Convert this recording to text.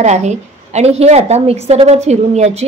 आहे आणि हे आता मिक्सरवर फिरून याची.